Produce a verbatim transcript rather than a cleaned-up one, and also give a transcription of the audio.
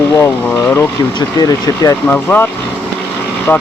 Купував років чотири чи п'ять назад. Так.